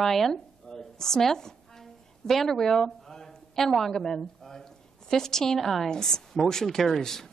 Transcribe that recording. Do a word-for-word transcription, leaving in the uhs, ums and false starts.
Ryan. Smith. Vanderweel. And Wangerman. Fifteen ayes. Motion carries.